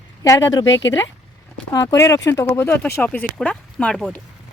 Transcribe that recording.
ಯಾರಿಗಾದ್ರೂ ಬೇಕಿದ್ರೆ courier option ತೊಗೋಬೋದು ಅಥವಾ ಶಾಪ್ ವಿಸಿಟ್ ಕೂಡ ಮಾಡ್ಬೋದು.